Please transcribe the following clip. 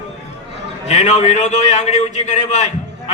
જેનો વિરોધ હોય આંગળી ઊંચી કરે ભાઈ.